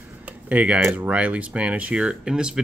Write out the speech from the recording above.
Hey guys, Riley Spanish here. In this video,